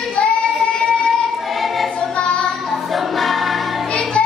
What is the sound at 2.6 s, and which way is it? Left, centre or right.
Music, centre.